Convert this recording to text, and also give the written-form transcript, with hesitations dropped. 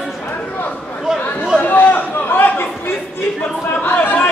Ноги свести под собой.